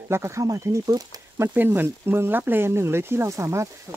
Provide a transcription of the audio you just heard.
แล้วก็เข้ามาที่นี่ปุ๊บมันเป็นเหมือนเมืองลับแลหนึ่งเลยที่เราสามารถ